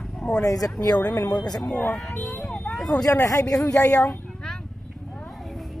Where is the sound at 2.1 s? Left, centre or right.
Left.